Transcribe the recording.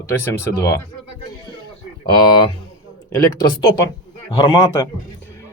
Т-72. Електростопор, гармати.